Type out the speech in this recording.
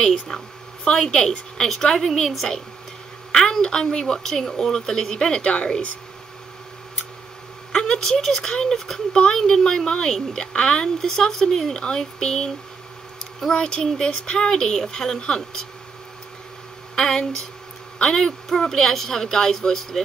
Days now. 5 days, and it's driving me insane. And I'm rewatching all of the Lizzie Bennet Diaries. And the two just kind of combined in my mind. And this afternoon I've been writing this parody of Helen Hunt. And I know probably I should have a guy's voice for this.